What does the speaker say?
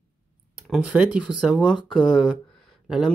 En fait, il faut savoir que la lame